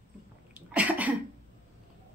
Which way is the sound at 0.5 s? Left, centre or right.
Centre.